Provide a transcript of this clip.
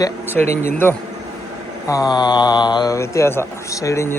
Side ಇಂಜಿನ್ದು ವ್ಯತ್ಯಾಸ side engine.